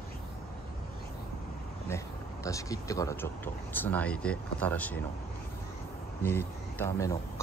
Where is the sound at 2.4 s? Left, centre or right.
Centre.